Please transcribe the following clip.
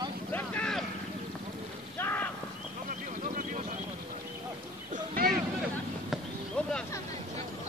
Dobra.